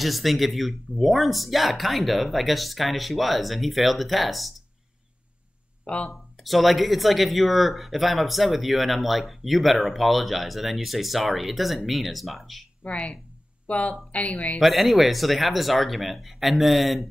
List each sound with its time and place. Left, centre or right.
0.0 s speech: centre
5.9 s speech: left
6.4 s speech: centre
12.8 s speech: left
14.6 s speech: centre